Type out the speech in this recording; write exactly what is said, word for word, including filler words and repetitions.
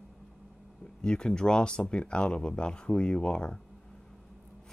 you can draw something out of about who you are.